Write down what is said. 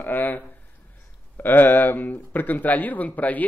проконтролирован, проверен.